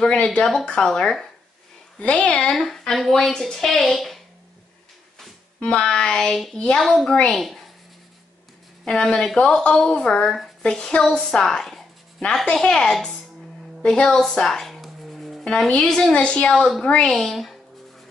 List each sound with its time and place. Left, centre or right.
0.0 s speech: centre
5.6 s speech: centre
8.8 s speech: centre